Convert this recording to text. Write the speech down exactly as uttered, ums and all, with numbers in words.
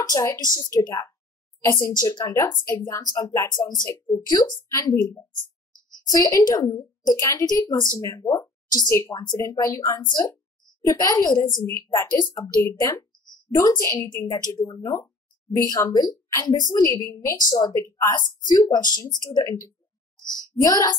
Try to shift your tab. Accenture conducts exams on platforms like CoCubes and Wheelbox. For your interview, the candidate must remember to stay confident while you answer, prepare your resume, that is, update them, don't say anything that you don't know, be humble, and before leaving, make sure that you ask few questions to the interviewer. Here are